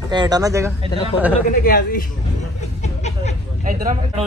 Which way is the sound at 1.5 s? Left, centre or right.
Left.